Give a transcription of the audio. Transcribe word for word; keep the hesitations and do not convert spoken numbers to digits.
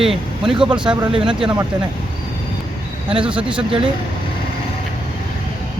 ಮುನಿಗೋಪಾಲ್ ಸಾಹೇಬರಲ್ಲಿ ವಿನಂತಿಯನ್ನು ಮಾಡ್ತೇನೆ. ನನ್ನ ಹೆಸರು ಸತೀಶ್ ಅಂತೇಳಿ.